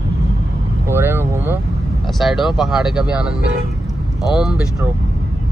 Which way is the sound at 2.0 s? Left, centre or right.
Centre.